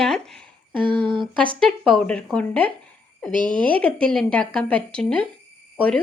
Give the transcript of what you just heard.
custard powder കൊണ്ട് വേഗത്തിൽ ഉണ്ടാക്കാൻ പറ്റുന്ന ഒരു